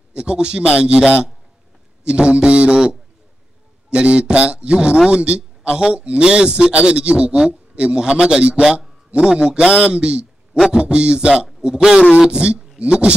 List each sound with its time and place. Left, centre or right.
0.1 s a man's voice: right
3.9 s a man's voice: right
12.3 s a man's voice: right